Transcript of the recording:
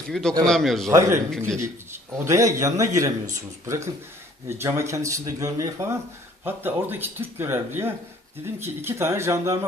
Gibi dokunamıyoruz oraya. mümkün Hayır, mümkün değil. Odaya yanına giremiyorsunuz. Bırakın cam mekan içinde görmeyi falan. Hatta oradaki Türk görevliye dedim ki iki tane jandarma.